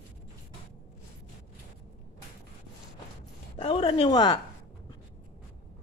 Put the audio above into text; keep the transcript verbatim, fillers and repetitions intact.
Tahu nih, Wak.